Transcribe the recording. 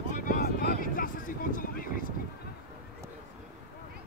David, zase si po celom ihrisku.